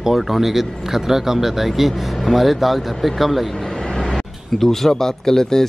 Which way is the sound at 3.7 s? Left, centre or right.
Left.